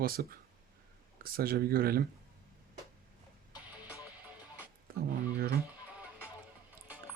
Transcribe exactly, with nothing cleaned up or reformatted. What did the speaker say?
Basıp kısaca bir görelim. Tamam diyorum.